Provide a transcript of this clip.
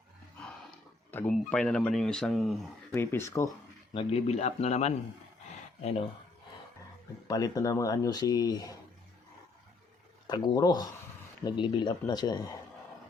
Tagumpay na naman yung isang crayfish ko. Nag-level up na naman. Ano, nagpalit na ng mga anyo si Taguro. Nag-level up na siya.